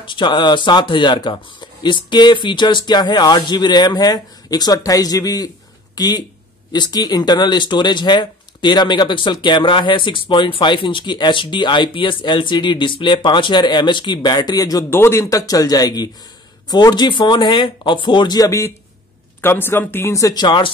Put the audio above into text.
7000 का। इसके फीचर्स क्या है, 8 GB RAM है, 128 GB की इसकी इंटरनल स्टोरेज है, 13 मेगापिक्सल कैमरा है, 6.5 इंच की HD IPS LCD display, 5000 mAh की बैटरी है जो 2 दिन तक चल जाएगी। 4G phone है और 4G अभी कम से कम 3 से 4